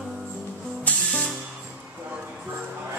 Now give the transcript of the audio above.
(no speech)